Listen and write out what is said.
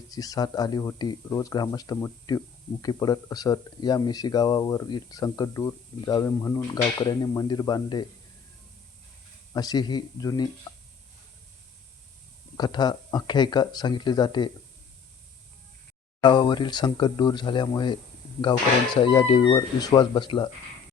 ची साथ आली होती. रोज ग्रामस्थ मृत्युमुखी पडत असत. या मेशी गावावरील संकट दूर जावे म्हणून गावकऱ्यांनी मंदिर बांधले, अशी ही जुनी कथा आख्यायिका सांगितली जाते. गावावरील संकट दूर झाल्यामुळे गावकऱ्यांचा या देवीवर विश्वास बसला.